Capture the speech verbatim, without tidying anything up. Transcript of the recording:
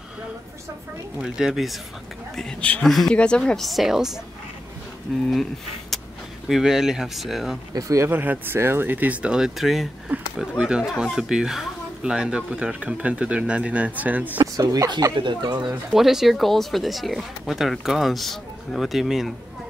Well, Debbie's a fucking bitch. Do you guys ever have sales? Mm, we rarely have sale. If we ever had sale, it is Dollar Tree, but we don't want to be lined up with our competitor ninety-nine cents, so we keep it a dollar. What is your goals for this year? What are goals? What do you mean?